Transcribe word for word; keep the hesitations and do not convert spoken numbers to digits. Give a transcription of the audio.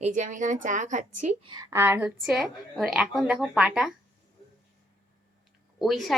এই যে আমি এখানে চা খাচ্ছি, আর হচ্ছে এখন দেখো পাটা ওই।